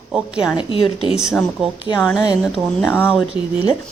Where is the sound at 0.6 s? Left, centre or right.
Left.